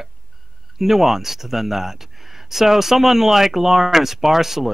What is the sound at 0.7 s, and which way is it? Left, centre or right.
Speech, centre.